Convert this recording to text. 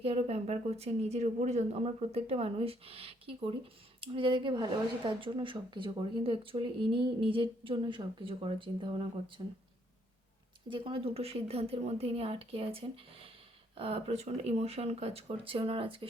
আরও প্যাম্পার করছেন নিজের উপরই যত্ন। আমরা প্রত্যেকটা মানুষ কী করি, আমরা যাদেরকে ভালোবাসি তার জন্য সব কিছু করি, কিন্তু অ্যাকচুয়ালি ইনি নিজের জন্য সব কিছু করার চিন্তাভাবনা করছেন। যে কোনো দুটো সিদ্ধান্তের মধ্যে ইনি আটকে আছেন। প্রচণ্ড ইমোশন কাজ করছে ওনার আজকে।